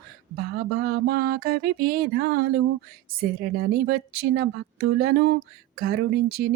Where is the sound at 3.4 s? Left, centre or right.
Right.